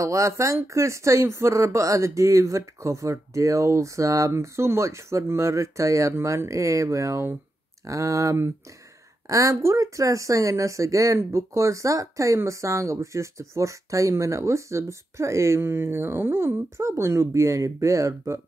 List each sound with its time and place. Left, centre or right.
0.0 s speech: right
4.3 s speech: right